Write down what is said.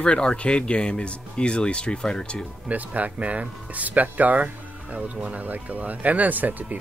Favorite arcade game is easily Street Fighter 2. Miss Pac-Man, Spectar, that was one I liked a lot. And then Centipede